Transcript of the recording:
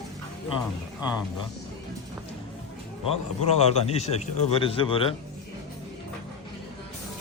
Anda, anda. Vallahi buralardan iyiyse işte ıvırı zıvırı.